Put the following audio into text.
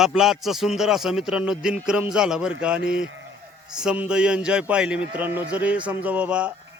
आपला आजचा सुंदर असा मित्रांनो दिनक्रम झाला बरं का आणि समजा एन्जॉय पाहिले मित्रांनो. जरी समजा बाबा.